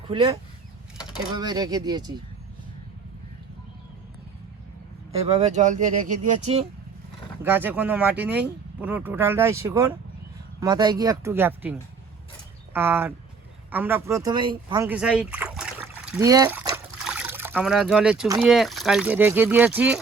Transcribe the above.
খুলে এভাবে রেখে দিয়েছি, এভাবে জল দিয়ে রেখে দিয়েছি। গাছে কোনো মাটি নেই, পুরো টোটালটাই শিকড়, মাথায় গিয়ে একটু গ্যাপটিং। আর আমরা প্রথমেই ফাঙ্গিসাইড দিয়ে আমরা জলে চুবিয়ে কালকে রেখে দিয়েছি।